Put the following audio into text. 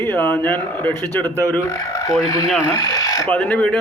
ഞാൻ രക്ഷിച്ചെടുത്ത ഒരു കോഴിക്കുഞ്ഞാണ്. അപ്പോൾ അതിന്റെ വീഡിയോ.